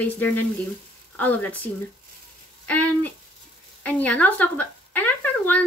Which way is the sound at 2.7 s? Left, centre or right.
Centre.